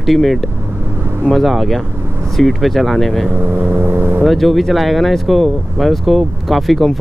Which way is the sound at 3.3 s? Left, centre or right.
Right.